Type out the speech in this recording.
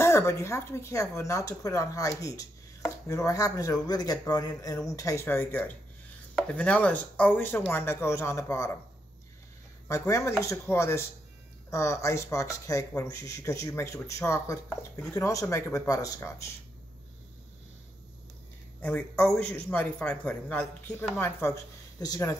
But you have to be careful not to put it on high heat, because what happens is it will really get burned and it won't taste very good. The vanilla is always the one that goes on the bottom. My grandmother used to call this icebox cake because she makes it with chocolate, but you can also make it with butterscotch. And we always use Mighty Fine pudding. Now, keep in mind, folks, this is going to